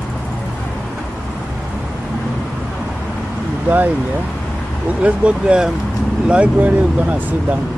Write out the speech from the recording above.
You're dying, yeah? Let's go to the library. We're gonna sit down.